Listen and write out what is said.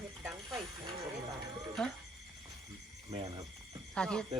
ดังไฟสีเลยได้บ่ ฮะ แม่นครับ สาธิต